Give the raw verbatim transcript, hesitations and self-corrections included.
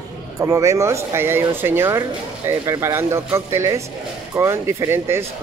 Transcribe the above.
Como vemos, ahí hay un señor eh, preparando cócteles con diferentes